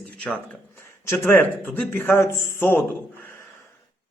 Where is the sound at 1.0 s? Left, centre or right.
Left.